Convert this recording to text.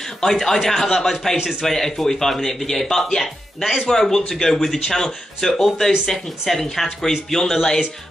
I don't have that much patience to edit a 45-minute video, but yeah, that is where I want to go with the channel. So of those seven categories, Beyond the Layers,